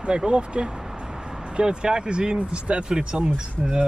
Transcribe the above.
Mijn golfje. Ik heb het graag gezien, het is tijd voor iets anders. Dus,